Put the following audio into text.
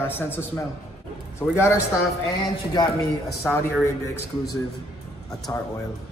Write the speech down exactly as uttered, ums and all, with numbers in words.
Sense of smell. So we got our stuff, and she got me a Saudi Arabia exclusive Attar oil.